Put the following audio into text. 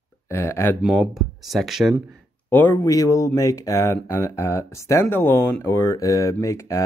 AdMob section, or we will make a standalone or make